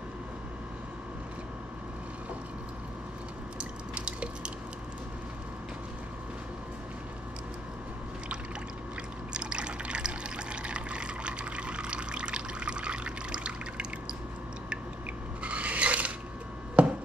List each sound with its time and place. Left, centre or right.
3.9 s drip: right
9.3 s water: centre
15.4 s filing: right
16.8 s a sound: right